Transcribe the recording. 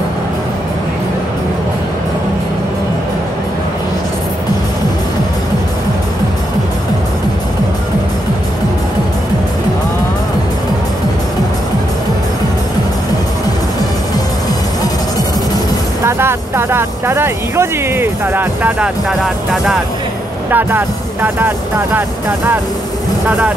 따다 따다 따다 이거지. 따다 따다 따다 따다 따다 따다 따다 따다 따다.